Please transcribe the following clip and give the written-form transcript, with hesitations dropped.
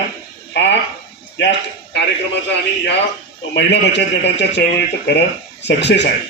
हा या कार्यक्रमाचा आणि या महिला बचत गटांच्या चळवळीचं खरं सक्सेस आहे.